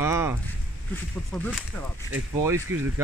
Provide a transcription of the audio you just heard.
Като подпадат телата. Е, какво искаш да